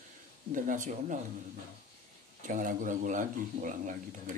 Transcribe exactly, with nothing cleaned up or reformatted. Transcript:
internasional, teman-teman. Jangan ragu-ragu lagi, ngulang lagi, dengerin.